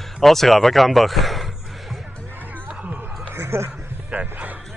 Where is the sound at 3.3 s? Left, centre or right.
Right.